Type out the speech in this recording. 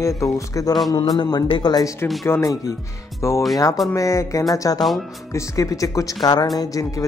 तो उसके दौरान उन्होंने मंडे को लाइव स्ट्रीम क्यों नहीं की। तो यहाँ पर मैं कहना चाहता हूँ इसके पीछे कुछ कारण है जिनकी।